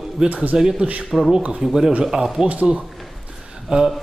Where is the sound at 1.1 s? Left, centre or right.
Centre.